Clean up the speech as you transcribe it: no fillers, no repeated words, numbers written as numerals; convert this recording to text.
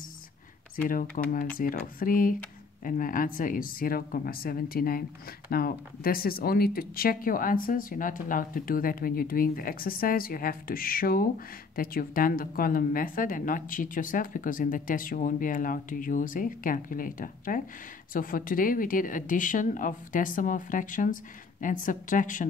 0, 03, and my answer is 0, 79. Now, this is only to check your answers. You're not allowed to do that when you're doing the exercise. You have to show that you've done the column method and not cheat yourself, because in the test you won't be allowed to use a calculator, right? So for today, we did addition of decimal fractions and subtraction.